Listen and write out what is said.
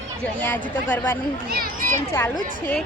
જો અહીંયા હજુ તો ગરબાની રિહર્સલ ચાલુ જ છે.